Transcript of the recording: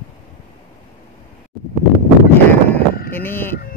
Ya, ini.